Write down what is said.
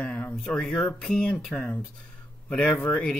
Terms or European terms, whatever it